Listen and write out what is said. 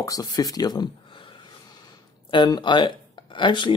Box of 50 of them. And I actually